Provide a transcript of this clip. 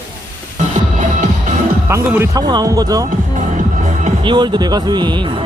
방금 우리 타고 나온 거죠? 이월드 메가스윙.